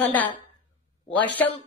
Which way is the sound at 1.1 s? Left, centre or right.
Centre.